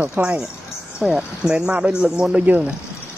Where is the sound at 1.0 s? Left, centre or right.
Centre.